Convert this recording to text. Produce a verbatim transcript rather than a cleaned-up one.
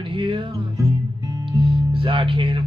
Here, 'cause I can't.